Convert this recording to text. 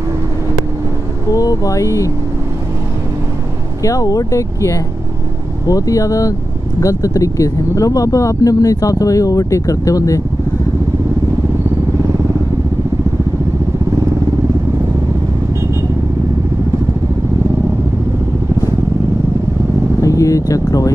ओ भाई क्या ओवरटेक किया है, बहुत ही ज़्यादा गलत तरीके से। मतलब आप अपने अपने हिसाब से भाई ओवरटेक करते बंदे। ये चेक करो भाई।